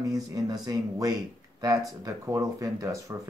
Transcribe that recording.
Means in the same way that the caudal fin does for